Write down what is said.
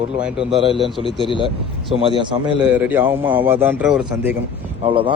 பொருள் வாங்கிட்டு வந்தாரா இல்லையான்னு சொல்லி தெரியல. ஸோ மதியம் சமையல் ரெடி ஆகுமா ஆகாதான்ற ஒரு சந்தேகம். அவ்வளோதான்.